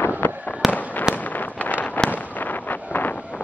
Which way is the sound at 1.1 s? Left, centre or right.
Left.